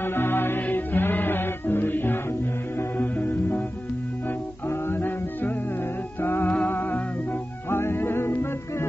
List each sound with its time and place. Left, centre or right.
0.0 s music: left
4.6 s music: left
6.4 s music: left